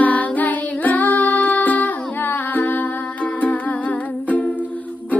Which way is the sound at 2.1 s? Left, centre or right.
Left.